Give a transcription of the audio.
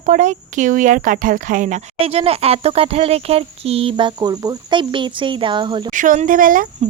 পড়ায় কেউই আর কাঁঠাল খায় না, তাই জন্য এত কাঁঠাল রেখে আর কী বা করব, তাই বেচেই দেওয়া হলো। সন্ধেবেলা।